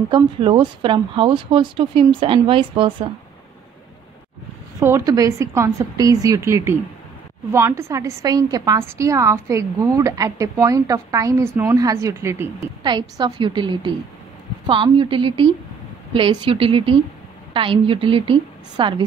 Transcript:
Income flows from households to firms and vice versa. Fourth basic concept is utility. Want satisfying capacity of a good at a point of time is known as utility. Types of utility: form utility, place utility, time utility, service.